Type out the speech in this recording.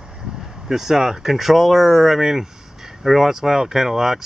This controller, I mean, every once in a while it kind of locks.